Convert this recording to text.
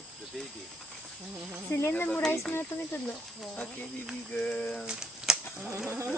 The baby. Celine, memorize mo na ito, may tudlo ko. Okay, baby girl.